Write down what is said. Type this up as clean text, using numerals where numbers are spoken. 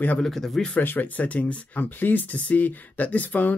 We have a look at the refresh rate settings. I'm pleased to see that this phone